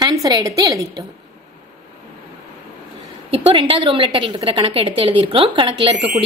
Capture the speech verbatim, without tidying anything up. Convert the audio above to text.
ஆன்சரை எடுத்து எழுதிக்கிட்டோம். இப்போ ரெண்டாவது ரோம் லெட்டரில் இருக்கிற கணக்கை எடுத்து எழுதியிருக்கிறோம். கணக்கில் இருக்கக்கூடிய